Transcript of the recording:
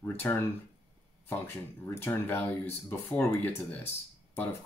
return function, return values before we get to this. But of